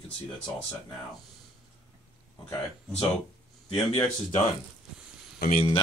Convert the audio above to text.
You can see that's all set now. Okay, so the MVX is done. I mean,